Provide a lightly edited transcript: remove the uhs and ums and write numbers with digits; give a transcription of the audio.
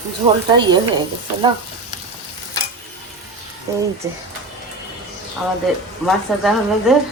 ঝোলটা ইয়ে হয়ে গেছে না। এই যে আমাদের মাসাদ আহমেদের।